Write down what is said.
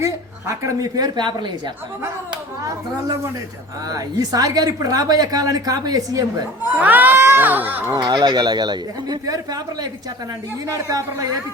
అక్కడ మీ పేరు పేపర్లో వేసేస్తాను. ఈసారి గారు ఇప్పుడు రాబోయే కాలానికి కాబోయే సీఎం గారు. అలాగే అలాగే అలాగే. ఇక మీ పేరు పేపర్లో వేపించేస్తానండి. ఈనాడు పేపర్లో.